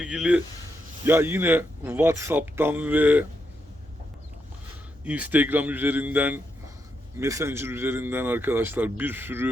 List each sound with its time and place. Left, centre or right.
0.0 s speech: centre
5.0 s speech: centre